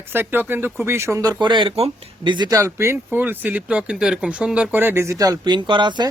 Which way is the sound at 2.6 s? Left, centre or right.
Right.